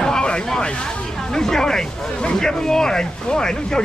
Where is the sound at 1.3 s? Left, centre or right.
Centre.